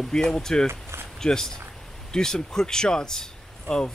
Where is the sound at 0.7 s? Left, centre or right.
Right.